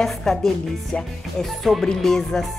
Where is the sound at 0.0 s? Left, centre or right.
Centre.